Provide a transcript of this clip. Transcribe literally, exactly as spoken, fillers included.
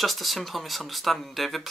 Just a simple misunderstanding, David.